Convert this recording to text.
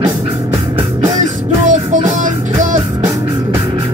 Nicht nur von meinen Kräften.